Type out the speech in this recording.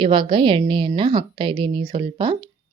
ಇವಾಗ ಎಣ್ಣೆಯನ್ನು ಹಾಕ್ತಾಯಿದ್ದೀನಿ ಸ್ವಲ್ಪ.